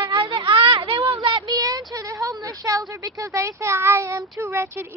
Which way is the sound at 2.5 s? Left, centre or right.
Right.